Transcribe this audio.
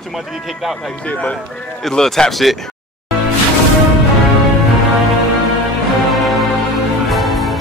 Too much to get kicked out type shit, but it's a little tap shit.